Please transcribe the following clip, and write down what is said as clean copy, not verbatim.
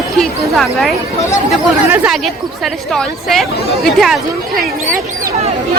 ही इथे जागा आहे. इथे पूर्ण जागेत खूप सारे स्टॉल्स आहेत. इथे अजून खेळणी आहेत.